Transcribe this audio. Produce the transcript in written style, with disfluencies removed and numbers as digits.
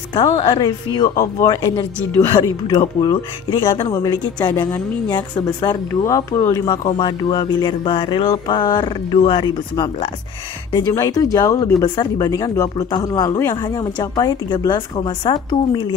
Fiscal Review of World Energy 2020, ini Qatar memiliki cadangan minyak sebesar 25,2 miliar barel per 2019. Dan jumlah itu jauh lebih besar dibandingkan 20 tahun lalu yang hanya mencapai 13,1 miliar.